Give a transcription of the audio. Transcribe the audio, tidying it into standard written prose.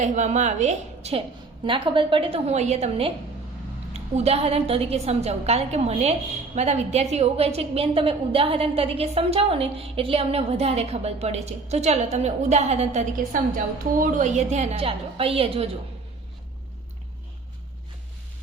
કહેવામાં આવે છે. ના ખબર પડે તો હું અહીંયા તમને ઉદાહરણ તરીકે સમજાવું, કારણ કે મને મારા વિદ્યાર્થીઓ એવું કહે છે કે બેન, તમે ઉદાહરણ તરીકે સમજાવો ને એટલે અમને વધારે ખબર પડે છે. તો ચલો, તમને ઉદાહરણ તરીકે સમજાવું, થોડું અહીંયા ધ્યાન. ચાલો, અહીંયા જોજો.